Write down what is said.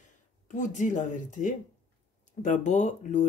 Pour dire la vérité, d'abord, le